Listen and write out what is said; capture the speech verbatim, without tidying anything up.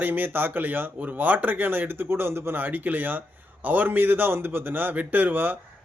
யாரையுமே தாக்கலையா, ஒரு வாட்டர் கேனை எடுத்து கூட வந்து பார்த்தீங்கன்னா அடிக்கலையா. அவர் மீது தான் வந்து பார்த்தீங்கன்னா வெட்டருவா.